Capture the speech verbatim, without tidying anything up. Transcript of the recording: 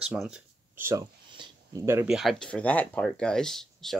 Month. So, you better be hyped for that part, guys. So.